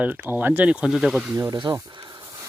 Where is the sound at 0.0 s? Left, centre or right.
Right.